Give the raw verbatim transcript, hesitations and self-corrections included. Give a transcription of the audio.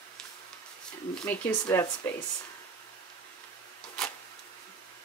And make use of that space.